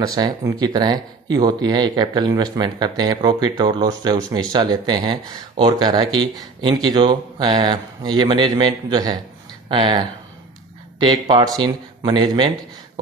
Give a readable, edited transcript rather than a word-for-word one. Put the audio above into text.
हैं उनकी तरह ही होती है। ये कैपिटल इन्वेस्टमेंट करते हैं, प्रॉफिट और लॉस जो है उसमें हिस्सा लेते हैं। और कह रहा है कि इनकी जो ये मैनेजमेंट जो है, take parts in management.